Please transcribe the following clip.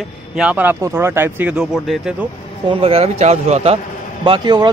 यहाँ पर आपको थोड़ा टाइप सी के दो पोर्ट देते तो फ़ोन वगैरह भी चार्ज हुआ था। बाकी ओवरऑल।